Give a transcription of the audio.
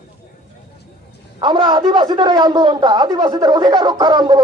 আমরা আদিবাসীদের এই আন্দোলনটা আদিবাসীদের অধিকার রক্ষার আন্দোলন।